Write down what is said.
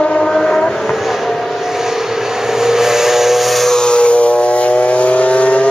(no speech)